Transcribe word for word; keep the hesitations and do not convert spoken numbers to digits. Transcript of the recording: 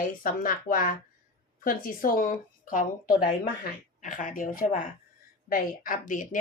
สำนักว่า เพิ่นสิส่งของตัวใดมาให้นะคะ เดี๋ยวฉบา ได้อัปเดต